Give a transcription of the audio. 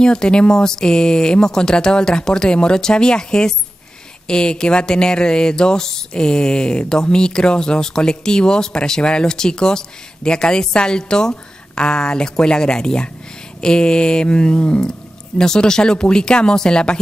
Hemos contratado al transporte de Morocha Viajes, que va a tener dos micros, dos colectivos para llevar a los chicos de acá de Salto a la escuela agraria. Nosotros ya lo publicamos en la página.